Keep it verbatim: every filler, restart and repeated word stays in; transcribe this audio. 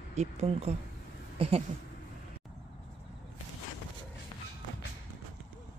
이쁜 거.